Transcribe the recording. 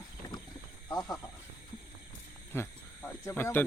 മൊത്തം.